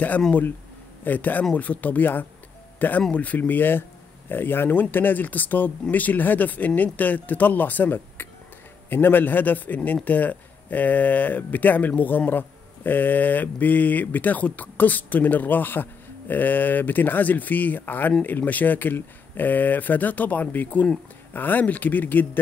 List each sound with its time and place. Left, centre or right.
1.0 s speech: left